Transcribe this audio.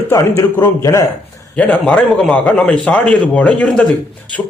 அணிந்திருக்கிறோம் என மறைமுகமாக நம்மை சாடியது போல இருந்தது.